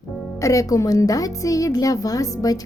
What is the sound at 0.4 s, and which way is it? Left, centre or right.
A woman's voice, left.